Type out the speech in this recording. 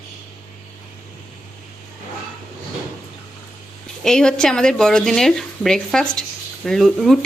এই হচ্ছে আমাদের বড়দিনের ব্রেকফাস্ট, রুটি।